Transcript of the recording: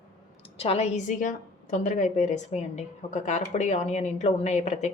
చాలా ఈజీగా తొందరగా అయిపోయే రెసిపీ అండి. ఒక కారపొడి, ఆనియన్ ఇంట్లో ఉన్న ప్రతి.